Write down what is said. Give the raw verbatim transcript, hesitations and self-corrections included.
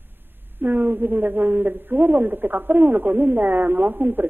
ம், இந்த இந்த சுகர் வந்ததுக்கு அப்புறம் எனக்கு வந்து இந்த மோஷன்.